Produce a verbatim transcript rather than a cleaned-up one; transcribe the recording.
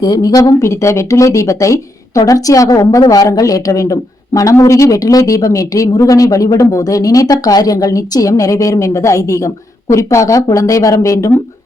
மிகவும் பிடித்த வெற்றிலை தீபத்தை தொடர்ச்சியாக ஒன்பது வாரங்கள் ஏற்ற வேண்டும். மனமுருகி வெற்றிலை தீபம் ஏற்றி முருகனை வழிபடும் போது நினைத்த காரியங்கள் நிச்சயம் நிறைவேறும் என்பது ஐதீகம். குறிப்பாக குழந்தை வரம் வேண்டும்.